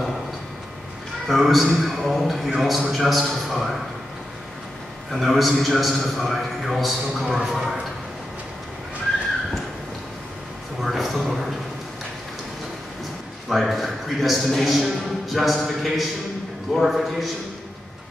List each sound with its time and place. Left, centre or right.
1.2 s a man's voice: centre
5.1 s a man's voice: centre
10.8 s a sound: centre
13.5 s a man's voice: centre